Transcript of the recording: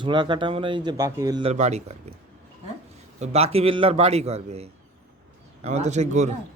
ঝোড়া কাটা মানে এই যে বাকি বিল্লার বাড়ি করবে। হ্যাঁ? ওই বাকি বিল্লার বাড়ি করবে আমাদের সেই গরু।